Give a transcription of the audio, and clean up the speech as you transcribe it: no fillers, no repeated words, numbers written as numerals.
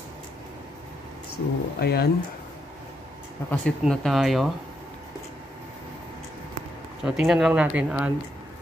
So, ayan. Nakaset na tayo. So, tingnan lang natin.